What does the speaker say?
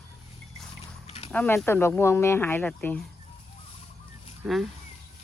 เอาแม่นต้นบักม่วงแม่หายละติ ฮะ